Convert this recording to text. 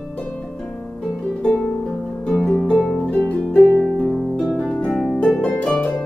(no speech)